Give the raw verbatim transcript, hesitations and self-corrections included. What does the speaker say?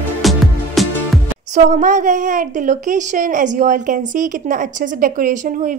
सो, हम आ गए हैं at the location. As you all can see कितना अच्छे से डेकोरेशन हुई।